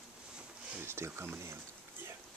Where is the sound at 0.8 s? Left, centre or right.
Right.